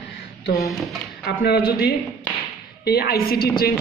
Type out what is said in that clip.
তো আপনারা যদি এই আইসিটি চেঞ্জ